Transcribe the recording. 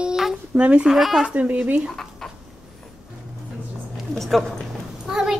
Let me see your costume, baby. Let's go. Mommy.